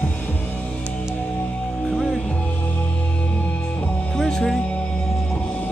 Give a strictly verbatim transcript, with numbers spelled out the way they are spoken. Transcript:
Come here. Come here, sweetie.